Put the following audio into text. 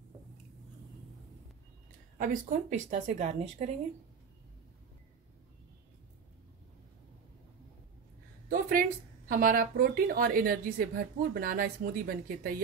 अब इसको हम पिस्ता से गार्निश करेंगे। तो फ्रेंड्स, हमारा प्रोटीन और एनर्जी से भरपूर बनाना स्मूदी बनके तैयार।